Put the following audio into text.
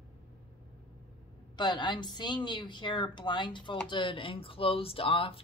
But I'm seeing you here blindfolded and closed off